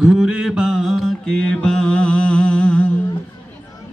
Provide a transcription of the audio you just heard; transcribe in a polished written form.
ঘুরে বাঁকে।